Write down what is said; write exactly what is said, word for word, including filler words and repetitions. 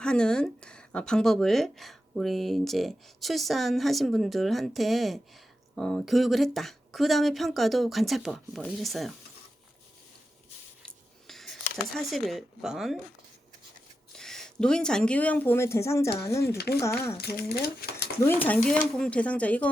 하는 어, 방법을 우리 이제 출산하신 분들한테 어, 교육을 했다. 그 다음에 평가도 관찰법 뭐 이랬어요. 자, 사십일 번. 노인 장기요양보험의 대상자는 누군가 그랬는데요. 노인 장기요양보험 대상자 이거.